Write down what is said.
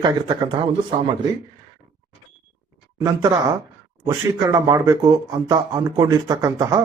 ಬೇಕಾಗಿರ್ತಕ್ಕಂತಹ ಒಂದು ಸಾಮಗ್ರಿ. ನಂತರ ವಶೀಕರಣ ಮಾಡಬೇಕು ಅಂತ ಅನ್ಕೊಂಡಿರ್ತಕ್ಕಂತಹ.